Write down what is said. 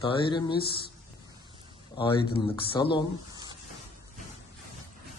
Dairemiz aydınlık salon.